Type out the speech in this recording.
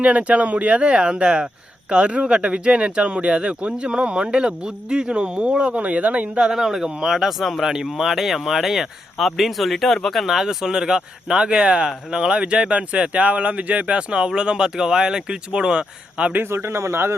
நினைச்சாலும் முடியாது, அந்த கருவு கட்ட விஜய் நினைச்சாலும் முடியாது. கொஞ்சம்னா மண்டையில புத்திக்கணும், மூலக்கணும், எதனா இருந்தா தானே அவனுக்கு மட சாம்பிராணி மடையன் மடையன் அப்படின்னு சொல்லிட்டு ஒரு பக்கம் நாகு சொல்லிருக்கா. நாகு நாங்களாம் விஜய் பேன்ஸு, தேவையெல்லாம் விஜய் பேசணும் அவ்வளோதான் பார்த்துக்கோ, வாயெல்லாம் கிழிச்சு போடுவேன் அப்படின்னு சொல்லிட்டு நம்ம நாகு.